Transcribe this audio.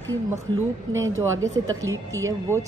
की मखलूक ने जो आगे से तख्लीक की है वो।